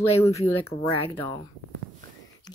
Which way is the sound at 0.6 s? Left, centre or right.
Left.